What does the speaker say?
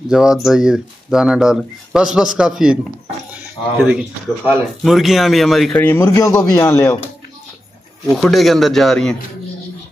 जवाद भाई ये दाना डाल, बस बस काफ़ी है। ये देखिए मुर्गियाँ भी हमारी खड़ी हैं, मुर्गियों को भी यहाँ ले आओ, वो खुडे के अंदर जा रही हैं।